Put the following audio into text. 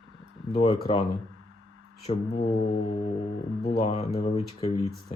до екрану, щоб була невеличка відстань.